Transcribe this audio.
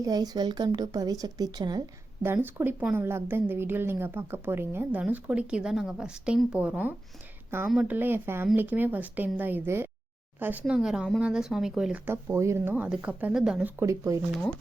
Guys, welcome to Pavisakthi channel. Dhanushkodi போன vlog தான் இந்த வீடியோவில் நீங்கள் பார்க்க போகிறீங்க. தனுஷ்கோடிக்கு தான் நாங்கள் ஃபஸ்ட் டைம் போகிறோம். நான் மட்டும் இல்லை, என் ஃபேமிலிக்குமே ஃபஸ்ட் டைம் தான் இது. ஃபஸ்ட் நாங்கள் ராமநாத சுவாமி கோயிலுக்கு தான் போயிருந்தோம். அதுக்கப்புறம் தான் தனுஷ்கோடி போயிருந்தோம்.